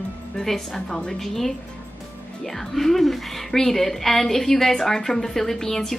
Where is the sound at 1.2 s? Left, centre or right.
Centre.